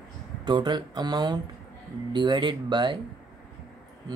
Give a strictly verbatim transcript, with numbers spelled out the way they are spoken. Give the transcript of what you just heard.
Total amount divided by.